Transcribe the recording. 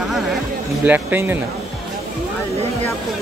ব্ল্যাকটাই নে না।